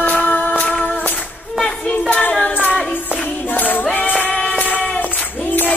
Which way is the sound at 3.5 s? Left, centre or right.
Left.